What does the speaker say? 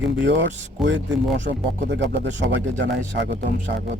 Viewers, Kuwait information পক্ষ থেকে আপনাদের সবাইকে জানাই স্বাগতম।